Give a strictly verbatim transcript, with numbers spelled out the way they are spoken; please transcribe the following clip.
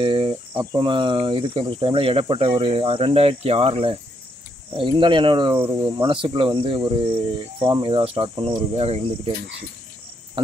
அப்போ இருக்கிற டைமில் இடப்பட்ட ஒரு ரெண்டாயிரத்தி ஆறில் இருந்தாலும் என்னோடய ஒரு மனசுக்குள்ளே வந்து ஒரு ஃபார்ம் ஏதாவது ஸ்டார்ட் பண்ண ஒரு வேகம் இருந்துக்கிட்டே இருந்துச்சு.